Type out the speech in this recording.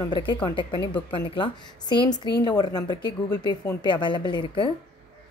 நம்பருக்கே காண்டாக்ட் பண்ணி புக் பண்ணிக்கலாம். சேம் ஸ்க்ரீனில் ஒரு நம்பருக்கே Google Pay, PhonePe available இருக்குது.